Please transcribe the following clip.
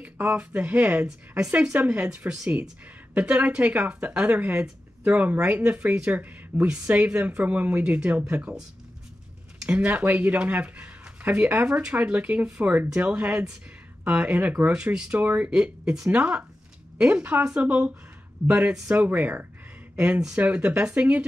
Off the heads. I save some heads for seeds, but then I take off the other heads, throw them right in the freezer. We save them for when we do dill pickles. And that way you don't have to. Have you ever tried looking for dill heads in a grocery store? It's not impossible, but it's so rare. And so the best thing you